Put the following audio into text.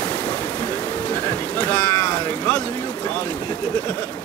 啊，我是有道理。